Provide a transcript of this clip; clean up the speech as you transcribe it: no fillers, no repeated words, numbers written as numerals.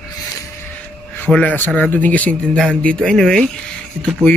Wala, sarado din kasi yung tindahan dito. Anyway, ito po.